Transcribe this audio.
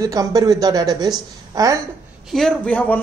Compare with the database. And here we have one